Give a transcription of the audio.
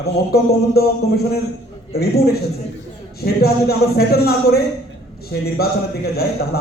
এবং ঐক্যমত্য কমিশনের রিপোর্ট এসেছে, সেটা যদি আমরা সেটেল না করে সে নির্বাচনের দিকে যাই তাহলে।